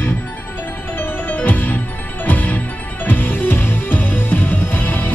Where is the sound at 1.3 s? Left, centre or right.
Left.